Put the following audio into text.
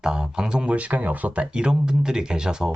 방송 볼 시간이 없었다, 이런 분들이 계셔서.